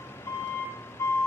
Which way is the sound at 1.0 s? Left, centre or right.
Left.